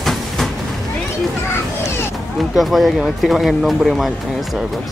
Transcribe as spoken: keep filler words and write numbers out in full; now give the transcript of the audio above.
Nunca falla que me escriban el nombre mal en Starbucks.